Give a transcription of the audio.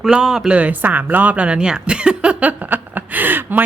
รอบเลย3รอบแล้วนะเนี่ย ไม่